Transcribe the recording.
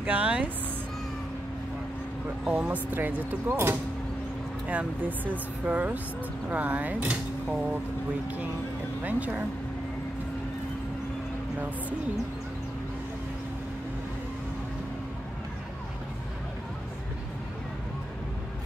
Guys, we're almost ready to go. And this is first ride called Viking Adventure. We'll see.